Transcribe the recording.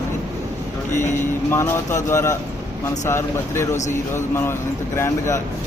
ఈ మానవతా ద్వారా మన సార్ బర్త్డే రోజు ఈరోజు మనం ఇంత గ్రాండ్గా.